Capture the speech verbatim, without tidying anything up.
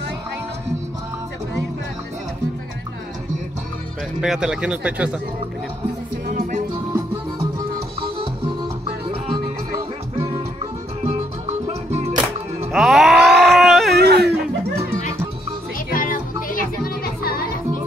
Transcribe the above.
Ahí no. Se puede ir para atrás y te pueden pegar en la... Pégatela aquí en el pecho esta. Aquí. Si no, no veo. ¡Ay! Eh, para la botella se no le.